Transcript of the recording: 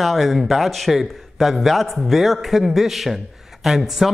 out and in bad shape, that's their condition. And some